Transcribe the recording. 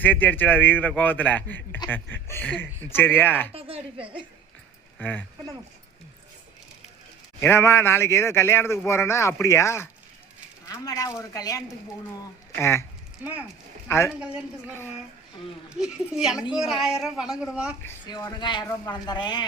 சேர்த்து அடிச்சிடாது இருக்கிற கோவத்தில். சரியா? கரெக்டாக தான் அடிப்பேன். ஆ. என்னம்மா, நாளைக்கு ஏதோ கல்யாணத்துக்கு போகிறேன்னா அப்படியா? ஆமாடா, ஒரு கல்யாணத்துக்கு போகணும். ஆ. அம்மா, நானும் கல்யாணத்துக்கு போகிறோம். எனக்கு ஒரு 1000 ரூபாய் பணம் கொடுமா. சரி, உனக்கு 1000 ரூபா பணம் தரேன்.